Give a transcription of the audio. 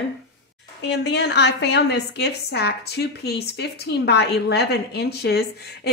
And then I found this gift sack, two-piece, 15 by 11 inches.